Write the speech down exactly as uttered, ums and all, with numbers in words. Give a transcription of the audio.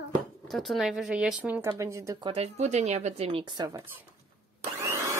To tu najwyżej Jaśminka będzie dokładać budyń, ja będę miksować.